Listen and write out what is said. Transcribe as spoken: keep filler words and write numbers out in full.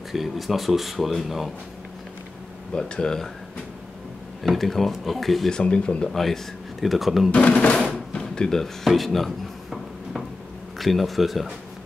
Okay, it's not so swollen now, but uh, anything come up? Okay, there's something from the eyes. Take the cotton bud, take the face now. Clean up first. Uh.